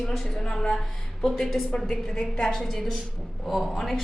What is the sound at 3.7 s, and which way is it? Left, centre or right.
Speech, centre.